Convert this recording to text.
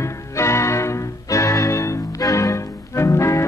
(no speech)